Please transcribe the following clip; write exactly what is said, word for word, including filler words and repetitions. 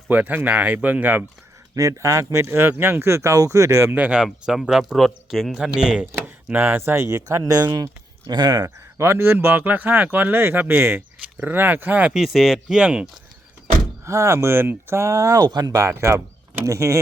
เปิดทั้งหน้าให้เบิ่งครับเน็ตอาร์คเม็ดเอิกยังคือเก่าคือเดิมนะครับสำหรับรถเก๋งคันนี้น่าใส่อีกคันหนึ่งเออก่อนอื่นบอกราคาก่อนเลยครับนี่ ราคาพิเศษเพียง ห้าหมื่นเก้าพัน บาทครับนี่